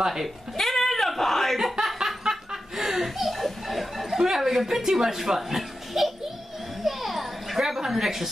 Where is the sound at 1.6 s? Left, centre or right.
Centre.